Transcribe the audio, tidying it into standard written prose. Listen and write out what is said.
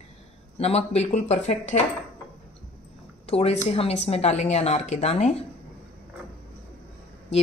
नमक बिल्कुल परफेक्ट है। थोड़े से हम इसमें डालेंगे अनार के दाने, ये।